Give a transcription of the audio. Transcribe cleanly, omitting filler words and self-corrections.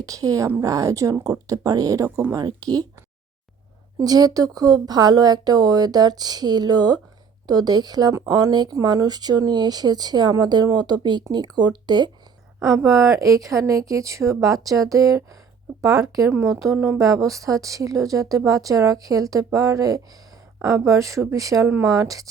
খেয়ে আমরা আয়োজন করতে পারি এরকম আর কি। যেহেতু খুব ভালো একটা ওয়েদার ছিল, তো দেখলাম অনেক মানুষজনই এসেছে আমাদের মতো পিকনিক করতে। আবার এখানে কিছু বাচ্চাদের পার্কের মতনও ব্যবস্থা ছিল, যাতে বাচ্চারা খেলতে পারে। আবার সুবিশাল মাঠ।